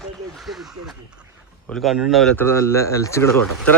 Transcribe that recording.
ഒരു കണ്ടിട്ടുണ്ടാവില്ല എത്ര നല്ല എലച്ചിക്കണ തോട്ടം. എത്ര.